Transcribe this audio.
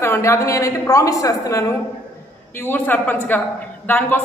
అది నేనైతే ప్రామిస్ చేస్తున్నాను ఈ ఊరు సర్పంచ్గా. దానికోసం.